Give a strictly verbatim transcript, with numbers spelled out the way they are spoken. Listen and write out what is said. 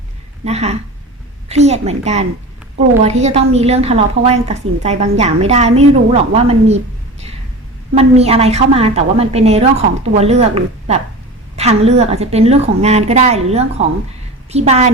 นะคะ เครียดเหมือนกัน กลัวที่จะต้องมีเรื่องทะเลาะเพราะว่ายังตัดสินใจบางอย่างไม่ได้ ไม่รู้หรอกว่ามันมี มันมีอะไรเข้ามา แต่ว่ามันเป็นในเรื่องของตัวเลือกหรือแบบทางเลือกอาจจะเป็นเรื่องของงานก็ได้ หรือเรื่องของที่บ้าน